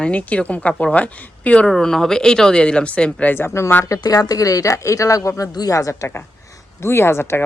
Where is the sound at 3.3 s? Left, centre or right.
Left.